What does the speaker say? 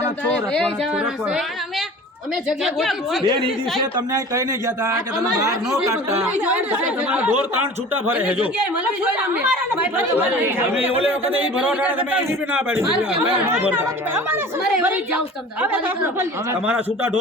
છો રાખવાના, છો રાખવાના. પણ અમે અમે જગ્યા ગોતી જ છીએ. બેન, એ દિવસે તમને કહીને ગયા હતા કે તમે બહાર ન કાઢતા, તમારા ઢોર ત્રણ છૂટા ફરે છે જો. જગ્યાએ મળવી જોઈએ અમને. તમે ઓલે વખતે ઈ ભરવા ટાણે તમે એની બી ના પાડી દીધી, બહાર ન ભરતા. અમારે વળી જ જાવું છે તમને. ઉપાધિ કરો. તમારા છૂટા ઢોર.